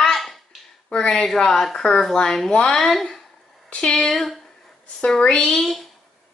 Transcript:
We're going to draw a curved line 1, 2, 3.